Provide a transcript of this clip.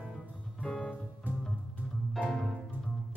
(no speech)